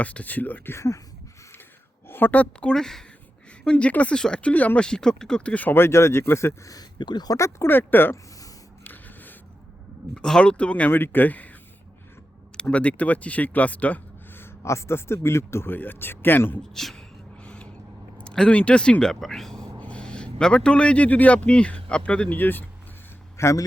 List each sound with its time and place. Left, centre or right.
0.0 s a man's voice: centre; by 1.0 s left
2.0 s speech: left
7.0 s speech: left
7.3 s speech: left
7.7 s a man's voice: left
8.8 s snort: left
10.2 s a man's voice: centre
12.6 s speech: centre
14.4 s speech: left
16.7 s speech: centre
17.4 s a sound: centre
18.2 s a man's voice: centre
23.4 s speech: left